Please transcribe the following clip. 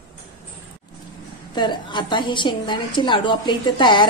तर आता हे शेंगदाण्याचे लाडू आपले इथे तयार.